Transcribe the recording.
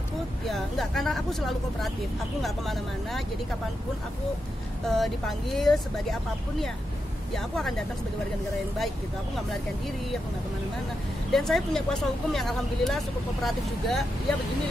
Takut ya enggak, karena aku selalu kooperatif, aku nggak kemana-mana. Jadi kapanpun aku dipanggil sebagai apapun ya aku akan datang sebagai warga negara yang baik gitu. Aku nggak melarikan diri, aku nggak kemana-mana. Dan saya punya kuasa hukum yang alhamdulillah cukup kooperatif juga. Ya begini.